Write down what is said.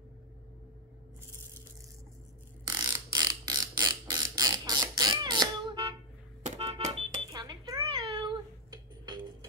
Coming through. Coming through.